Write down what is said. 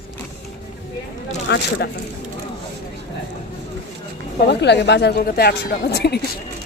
800 টাকা। অবাক লাগে বাজার কলকাতায় 800 টাকার জিনিস।